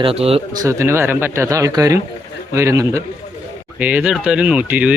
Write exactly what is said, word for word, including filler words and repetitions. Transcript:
രഥോത്സവത്തിന് വരാൻ പറ്റാത്ത ആൾക്കാരും വരുന്നുണ്ട്. ഏതെടുത്താലും നൂറ്റി ഇരുപത്.